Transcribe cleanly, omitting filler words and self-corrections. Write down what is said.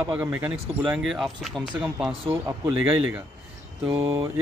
आप अगर मैकेनिक्स को बुलाएंगे आप सब कम से कम 500 आपको लेगा ही लेगा। तो।